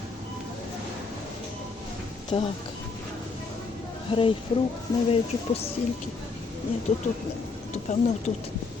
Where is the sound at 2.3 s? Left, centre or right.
Left.